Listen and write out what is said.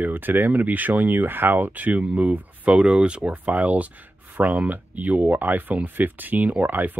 Today I'm going to be showing you how to move photos or files from your iPhone 15 or iPhone